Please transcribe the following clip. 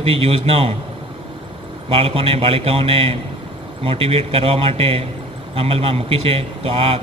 બધી યોજનાઓ બાળકોને, બાલિકાઓને મોટિવેટ કરવા માટે અમલમાં મૂકી છે. તો આ.